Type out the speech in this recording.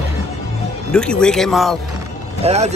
Dookie wig came off. And I